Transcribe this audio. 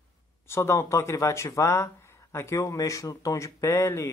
Só dá um toque, ele vai ativar. Aqui eu mexo no tom de pele.